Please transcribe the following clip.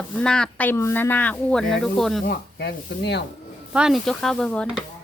หน้าเต็มนะหน้าอ้วนนะทุกคน แกงกระเหนียว พ่อนี่จกเข้าไปพอนะ